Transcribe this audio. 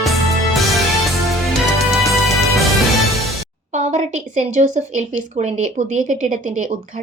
Pavaratti saint Joseph LP സ്കൂളിന്റെ പുതിയ കെട്ടിടത്തിന്റെ ഉദ്ഘാടനം.